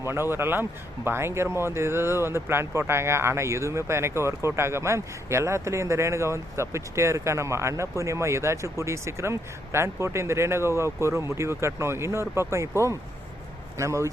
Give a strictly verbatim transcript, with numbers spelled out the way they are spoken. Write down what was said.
மனோகரெல்லாம் பயங்கரமாக வந்து ஏதோ வந்து பிளான் போட்டாங்க. ஆனால் எதுவுமே இப்போ எனக்கு ஒர்க் அவுட் ஆகாமல் எல்லாத்துலேயும் இந்த ரேணுகா வந்து தப்பிச்சுட்டே இருக்கா. நம்ம அன்னபூர்ணிமா ஏதாச்சும் கூடிய சீக்கிரம் பிளான் போட்டு இந்த ரேணுகாவுக்கு ஒரு முடிவு கட்டணும். இன்னொரு பக்கம் இப்போது நம்ம.